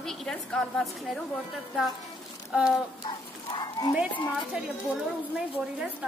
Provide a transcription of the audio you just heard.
Իրենց կալվածքներում, որտեղ դա մեծ մարդ էր եւ բոլորը ուզում էին, որ իրենց։